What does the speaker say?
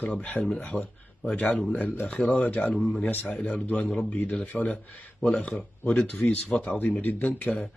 بحال من الأحوال، ويجعله من أهل الآخرة، ويجعله ممن يسعى إلى رضوان ربه جل في علاه والآخرة. وجدت فيه صفات عظيمة جدا.